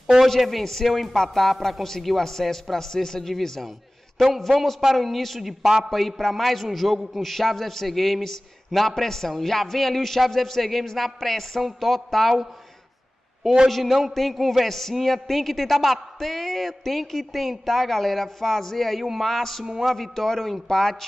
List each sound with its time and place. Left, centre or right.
0.4 s a man's voice: centre
5.9 s a man's voice: centre
13.7 s a man's voice: centre
19.6 s a man's voice: centre